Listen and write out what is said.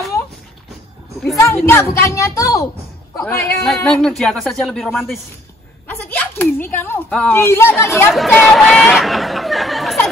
Bisa enggak bukannya tuh? Kok kayak Naik, naik, naik di atas aja lebih romantis. Maksudnya gini kamu? Ah. Gila kali ya, aku cewek. Masa.